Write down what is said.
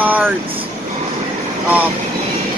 Cards.